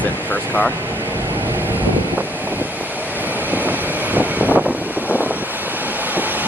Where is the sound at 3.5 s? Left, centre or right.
Right.